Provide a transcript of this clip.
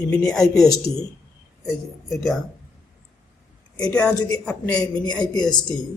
Mini আইপিএসটি, এই এটা যদি আপনি মিনি আইপিএসটি।